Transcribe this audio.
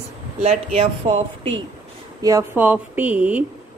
Let f of t.